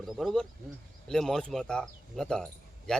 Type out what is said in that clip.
બરોબર, એટલે માણસ મળતા નતા. જ્યારે.